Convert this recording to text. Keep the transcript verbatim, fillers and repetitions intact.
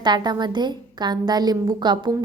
ताटामध्ये कांदा, लिंबू कापून.